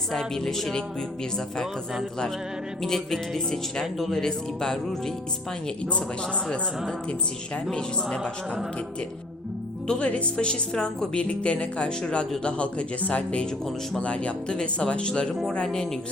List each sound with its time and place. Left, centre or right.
0.1 s speech: centre
2.8 s speech: centre
3.9 s speech: centre
4.2 s speech: centre
9.8 s speech: left
11.1 s speech: left